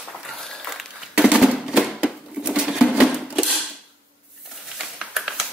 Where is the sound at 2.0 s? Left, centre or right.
Centre.